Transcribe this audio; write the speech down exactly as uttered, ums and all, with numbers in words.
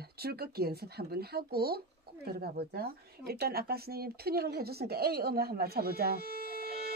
줄 긋기 연습 한번 하고 꼭 들어가 보자. 일단 아까 선생님 튜닝을 해줬으니까 A 음을 한번 맞춰보자.